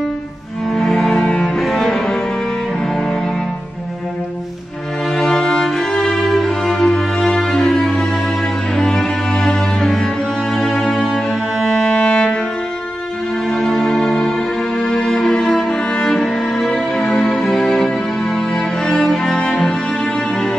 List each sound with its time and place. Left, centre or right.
0.7 s cello: centre
5.1 s music: centre
8.7 s cello: centre
10.5 s music: centre; by 12.4 s left
13.5 s music: centre
14.8 s cello: centre
17.0 s music: left
17.3 s music: centre